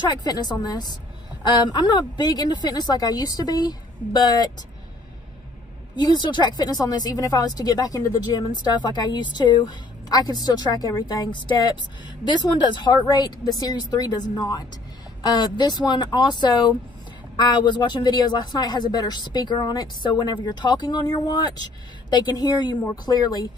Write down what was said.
Track fitness on this. I'm not big into fitness like I used to be, but you can still track fitness on this. Even if I was to get back into the gym and stuff like I used to, I could still track everything, steps. This one does heart rate. The Series 3 does not. This one also, I was watching videos last night, has a better speaker on it, so whenever you're talking on your watch, they can hear you more clearly.